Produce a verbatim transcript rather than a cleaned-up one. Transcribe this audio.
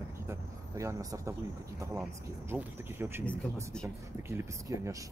Какие-то реально сортовые, какие-то голландские. Желтых таких я вообще не видел. Посмотрите, там такие лепестки, они аж.